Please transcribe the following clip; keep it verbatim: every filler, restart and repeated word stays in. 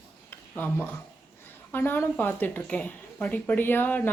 ஆமாம், நானும் பார்த்துட்ருக்கேன் படிப்படியாக.